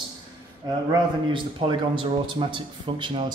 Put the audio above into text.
Rather than use the polygons or automatic functionality.